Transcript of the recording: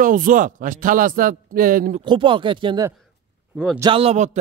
Uzoq. Mana shu Talasda, qo'pol aytganda, Jalolobodda.